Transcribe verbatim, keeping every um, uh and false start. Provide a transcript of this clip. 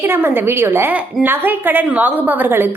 நம்ம இந்த வீடியோல நகை கடன் வாங்குபவர்களுக்கு.